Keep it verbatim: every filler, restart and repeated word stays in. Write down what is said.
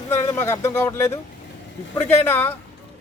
అనేది మాకు అర్థం కావట్లేదు. ఇప్పటికైనా.